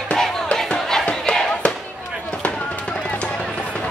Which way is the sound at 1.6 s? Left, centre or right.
Left.